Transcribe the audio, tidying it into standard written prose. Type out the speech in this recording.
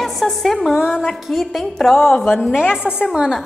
Essa semana aqui tem prova, nessa semana.